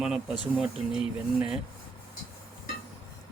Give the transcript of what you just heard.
பசுமாட்டு நெய் வெண்ணெய்.